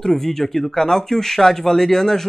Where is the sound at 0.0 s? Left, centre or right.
Centre.